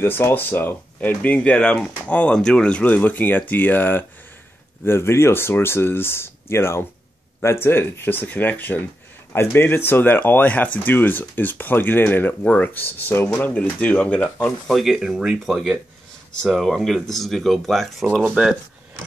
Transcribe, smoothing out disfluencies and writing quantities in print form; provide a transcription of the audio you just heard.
This also, and being that all I'm doing is really looking at the video sources, you know, that's it. It's just a connection. I've made it so that all I have to do is plug it in and it works. So what I'm going to do, I'm going to unplug it and replug it. So this is going to go black for a little bit.